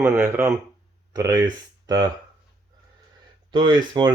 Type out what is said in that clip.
У мене грам 300. Тобто можна.